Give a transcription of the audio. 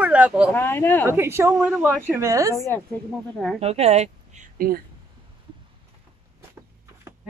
Level. I know. Okay, show them where the washroom is. Oh yeah, take them over there. Okay. Yeah.